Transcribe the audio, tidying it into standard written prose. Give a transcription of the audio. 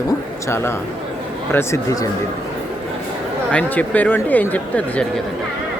చాలా ప్రసిద్ధి చెందింది. ఆయన చెప్పారు అంటే ఏం చెప్తే అది జరిగేదట.